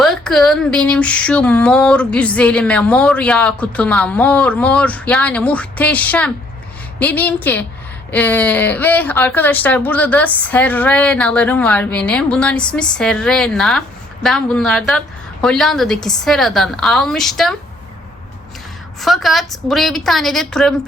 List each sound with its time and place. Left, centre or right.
0.0 s speech: centre
18.9 s speech: centre